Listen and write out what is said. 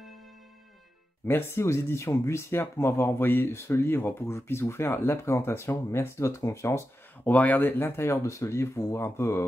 Merci aux éditions Bussière pour m'avoir envoyé ce livre pour que je puisse vous faire la présentation. Merci de votre confiance. On va regarder l'intérieur de ce livre pour voir un peu.